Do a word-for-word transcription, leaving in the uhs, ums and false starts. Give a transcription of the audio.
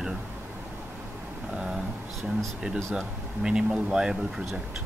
Uh, since it is a minimal viable project.